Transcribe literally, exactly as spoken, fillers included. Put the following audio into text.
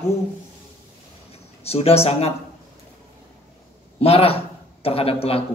Sudah sangat marah terhadap pelaku.